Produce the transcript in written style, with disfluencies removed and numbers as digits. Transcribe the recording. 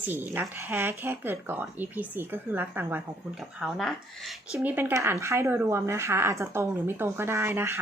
4 รักแท้แค่เกิดก่อน EP 4 ก็คือรักต่างวัยของคุณกับเขานะ คลิปนี้เป็นการอ่านไพ่โดยรวมนะคะ อาจจะตรงหรือไม่ตรงก็ได้นะคะ